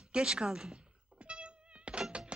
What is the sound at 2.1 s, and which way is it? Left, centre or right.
Music, right.